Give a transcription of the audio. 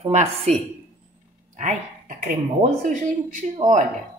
Fumacê. Ai, tá cremoso, gente, olha.